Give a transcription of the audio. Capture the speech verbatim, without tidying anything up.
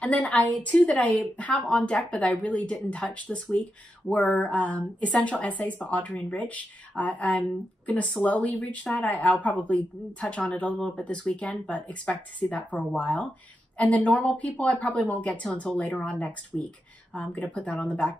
And then I two that I have on deck, but I really didn't touch this week were um, Essential Essays by Adrienne Rich. Uh, I'm gonna slowly reach that. I, I'll probably touch on it a little bit this weekend, but expect to see that for a while. And the Normal People, I probably won't get to until later on next week. I'm gonna put that on the back